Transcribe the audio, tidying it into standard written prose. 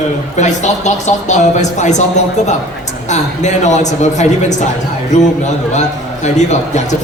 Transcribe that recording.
ไป softbox softbox เออไปไฟ softbox ก็แบบอ่ะแน่นอนสำหรับใครที่เป็นสายถ่ายรูปเนาะหรือว่าใครที่แบบอยากจะ